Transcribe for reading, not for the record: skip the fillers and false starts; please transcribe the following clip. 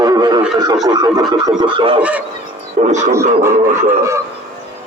পরিবারের সকল সদস্য সদস্য শ্রদ্ধা, ভালোবাসা।